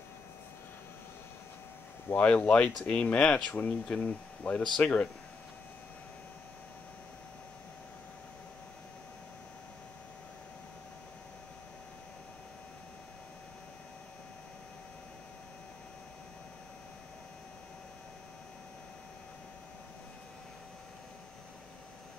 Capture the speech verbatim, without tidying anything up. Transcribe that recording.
Why light a match when you can light a cigarette?